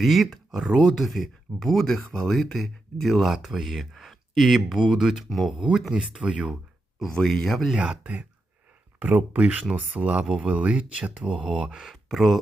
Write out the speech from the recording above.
Рід родові буде хвалити діла твої, і будуть могутність твою виявляти. Про пишну славу величчя Твого, про